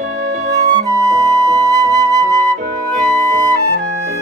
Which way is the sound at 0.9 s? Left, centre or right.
Centre.